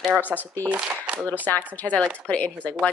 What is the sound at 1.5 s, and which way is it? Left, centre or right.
Speech, left.